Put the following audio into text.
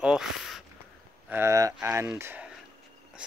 Off, and